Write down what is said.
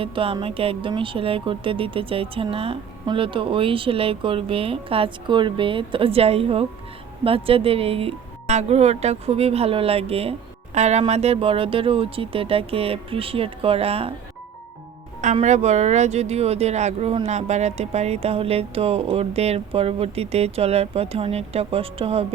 তো আমাকে একদমই সেলাই করতে দিতে চাইছে না, মূলত ওই সেলাই করবে, কাজ করবে। তো যাই হোক, বাচ্চাদের এই আগ্রহটা খুবই ভালো লাগে, আর আমাদের বড়দেরও উচিত এটাকে অ্যাপ্রিসিয়েট করা। আমরা বড়রা যদি ওদের আগ্রহ না বাড়াতে পারি তাহলে তো ওদের পরবর্তীতে চলার পথে অনেকটা কষ্ট হবে।